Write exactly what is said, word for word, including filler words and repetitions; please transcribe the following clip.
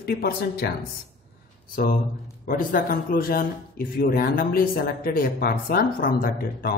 Fifty percent chance. So what is the conclusion? If you randomly selected a person from that town.